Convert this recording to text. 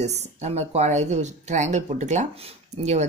நம்ம இது ட்ரையாங்கிள் போட்டுக்கலாம். இங்கே.